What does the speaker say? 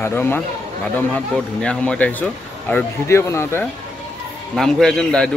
ভাদ মাহত বৰ ধুনীয়া সময়ত আহিছোঁ আৰু ভিডিঅ' বনাওঁতে নামঘৰ এজন দাইদেউ।